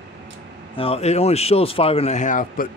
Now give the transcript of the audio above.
Now it only shows 5.5, but